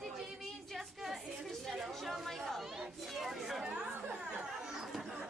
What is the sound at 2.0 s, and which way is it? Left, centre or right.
Chatter, centre.